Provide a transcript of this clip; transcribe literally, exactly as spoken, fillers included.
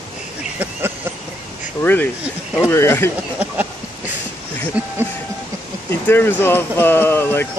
Really? Okay. In terms of uh, like.